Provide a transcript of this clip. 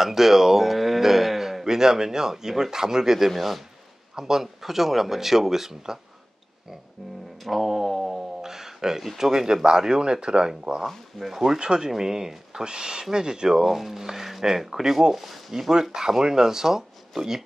안 돼요. 네. 왜냐하면요, 입을 다물게 되면 한번 표정을 한번 지어보겠습니다. 네, 이쪽에 이제 마리오네트 라인과 볼처짐이 더 심해지죠. 네, 그리고 입을 다물면서 또 입